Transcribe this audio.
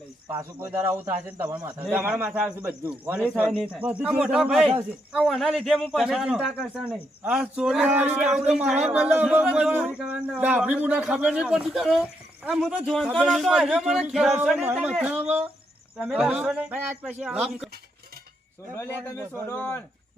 પાછું કોઈ દાડો આવું થાય છે ને તમારા માથે. તમારા માથે આવશે બધું. નહીં થાય, નહીં થાય. આ મોટો બધું ચોરી તમારા માથે આવશે. ભાઈ, આ ઓના લીધે હું પછાનો. તમે ચિંતા કરશો નહીં. આ ચોરી હારી કરી તો મારા ભલે હવે કોઈ ડાબડી મુના ખબર નહીં પડતી તારે. આ હું તો જોનતો ખબર નહીં પડતી નતો, એને મને ખ્યાલ ચોરી કરવા મારા માથે આવે. તમે લડશો નહીં. ભાઈ, આજ પછી આવું. સોડો લે તમે સોડો.